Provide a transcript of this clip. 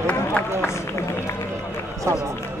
Ça va.